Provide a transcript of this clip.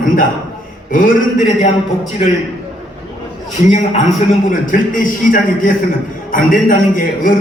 한다. 어른들에 대한 복지를 신경 안 쓰는 분은 절대 시장이 돼서는 안 된다는 게.